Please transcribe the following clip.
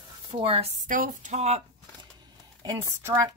For stovetop and strut.